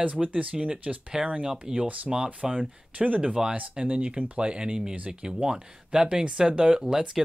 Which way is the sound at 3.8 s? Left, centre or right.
Right.